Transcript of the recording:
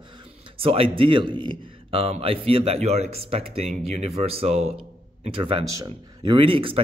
So ideally, I feel that you are expecting universal intervention. You really expect.